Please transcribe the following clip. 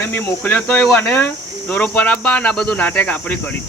મેં મોકલ્યો તો એવું અને દોરો પર આપવા અને આ બધું નાટક આપણે કર્યું.